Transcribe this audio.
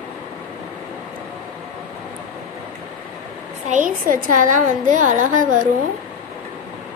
Size வச்சாதான் வந்து அழகாக வரும்.